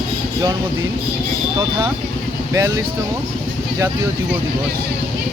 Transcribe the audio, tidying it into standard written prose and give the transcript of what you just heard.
জন্মদিন তথা 42তম জাতীয় যুব দিবস।